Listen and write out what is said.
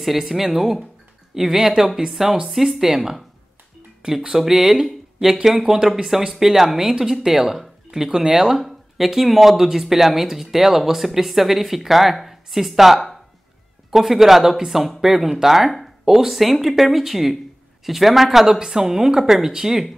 Descer esse menu e venho até a opção Sistema. Clico sobre ele e aqui eu encontro a opção Espelhamento de tela. Clico nela e aqui em modo de espelhamento de tela você precisa verificar se está configurada a opção Perguntar ou Sempre Permitir. Se tiver marcada a opção Nunca Permitir,